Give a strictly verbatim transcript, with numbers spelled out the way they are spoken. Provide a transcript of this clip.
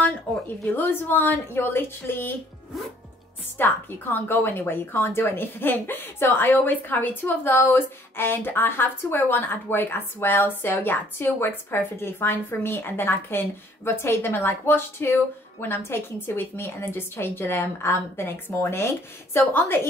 Or if you lose one, you're literally stuck. You can't go anywhere, you can't do anything. So I always carry two of those, and I have to wear one at work as well. So yeah, two works perfectly fine for me, and then I can rotate them and like wash two when I'm taking two with me and then just change them um, the next morning. So on the